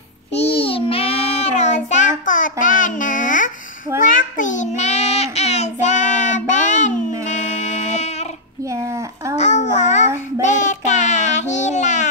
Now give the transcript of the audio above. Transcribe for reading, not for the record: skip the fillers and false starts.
Fima razaqtana wa qina azabannar. Ya Allah, berkahilah.